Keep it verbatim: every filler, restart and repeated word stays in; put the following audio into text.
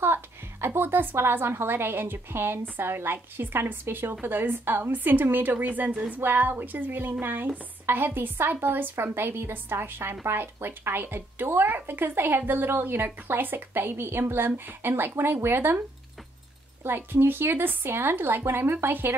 Pot. I bought this while I was on holiday in Japan, so like she's kind of special for those um, sentimental reasons as well, which is really nice. I have these side bows from Baby the Stars Shine Bright, which I adore because they have the little, you know, classic baby emblem, and like when I wear them, like can you hear the sound? Like when I move my head